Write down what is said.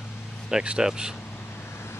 Next steps.